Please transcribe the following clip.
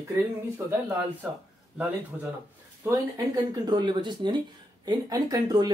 Craving means होता है लालसा, लालित हो जाना। तो इन अनकंट्रोलेबल यानी इन अनकंट्रोलेबल।